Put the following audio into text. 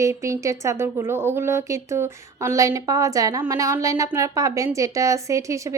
এই প্রিন্টের চাদরগুলো, ওগুলো কিন্তু অনলাইনে পাওয়া যায় না। মানে অনলাইনে আপনারা পাবেন যেটা সেট হিসেবে।